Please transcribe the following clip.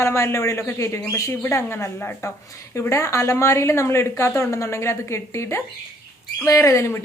അലമാരിയിൽ എവിടെയെങ്കിലുമൊക്കെ കയറ്റി വയ്ക്കും. പക്ഷെ ഇവിടെ അങ്ങനല്ല കേട്ടോ. ഇവിടെ അലമാരിയിൽ നമ്മൾ എടുക്കാത്തതുണ്ടെന്നുണ്ടെങ്കിൽ അത് കെട്ടിയിട്ട് വേറെ ഏതെങ്കിലും വീട്ടിൽ.